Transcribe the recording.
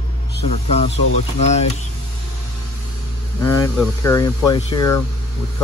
Center console looks nice. All right, little carrying place here with